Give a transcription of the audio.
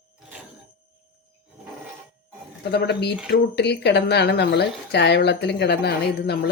അപ്പോൾ നമ്മുടെ ബീറ്റ്റൂട്ടിൽ കിടന്നാണ് നമ്മൾ ചായവെള്ളത്തിലും കിടന്നാണ് ഇത് നമ്മൾ.